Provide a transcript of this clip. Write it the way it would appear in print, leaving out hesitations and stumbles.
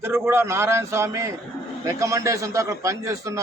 ఇద్దరు కూడా నారాయణ స్వామి రికమెండేషన్తో అక్కడ పనిచేస్తున్నారు.